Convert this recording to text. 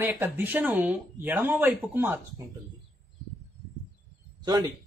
యొక్క దిశను ఎడమ వైపుకు మార్చుకుంటుంది. చూడండి.